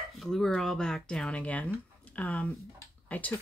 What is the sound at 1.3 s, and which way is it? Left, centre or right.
Speech, left.